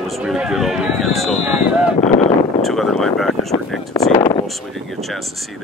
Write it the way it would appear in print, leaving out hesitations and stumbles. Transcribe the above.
Was really good all weekend. So two other linebackers were nicked at Senior Bowl, so we didn't get a chance to see